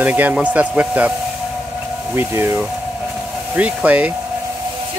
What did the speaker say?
And again, once that's whipped up, we do 3 clay.